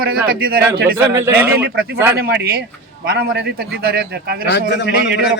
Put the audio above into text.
ಮರ್ಯಾದೆ ತೆಗ್ದಿದ್ದಾರೆ ಅಂತ ಹೇಳಿ ಸರ್. ದೆಹಲಿಯಲ್ಲಿ ಪ್ರತಿಭಟನೆ ಮಾಡಿ ಮಾನ ಮರ್ಯಾದೆ ತೆಗ್ದಿದ್ದಾರೆ ಕಾಂಗ್ರೆಸ್ ಅವರು ಅಂತ ಹೇಳಿ ಯಡಿಯೂರಪ್ಪ.